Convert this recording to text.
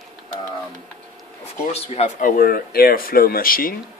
Of course, we have our airflow machine.